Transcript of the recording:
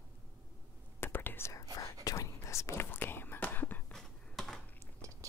The producer for joining this beautiful game.